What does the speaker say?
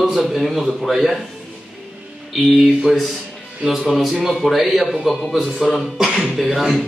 Todos venimos de por allá y pues nos conocimos por ahí, ya poco a poco se fueron integrando.